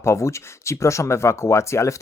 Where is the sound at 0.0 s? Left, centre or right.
Left.